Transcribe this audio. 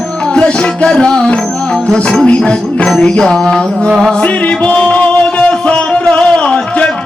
ಕೃಷಿಕರ ಕಸುವಿನ ಕರೆಯ. ಸಿರಿಭೋಗ ಸಾಮ್ರಾಜ್ಯ.